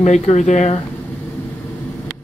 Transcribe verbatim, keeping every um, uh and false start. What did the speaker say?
Maker there.